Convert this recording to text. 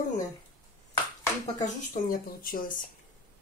И покажу, что у меня получилось.